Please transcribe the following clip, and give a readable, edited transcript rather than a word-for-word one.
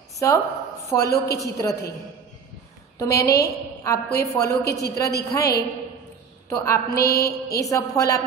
सब फलों के चित्र थे। तो मैंने आपको ये फलों के चित्र दिखाए, तो आपने ये सब फल आपने।